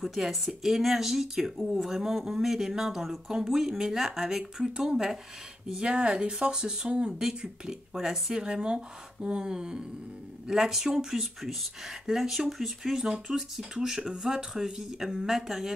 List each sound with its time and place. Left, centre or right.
0.0 s speech: centre
6.9 s speech: right
7.2 s speech: centre